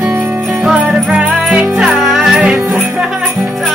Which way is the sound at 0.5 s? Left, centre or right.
Centre.